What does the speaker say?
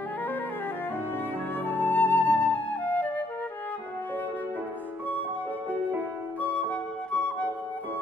(no speech)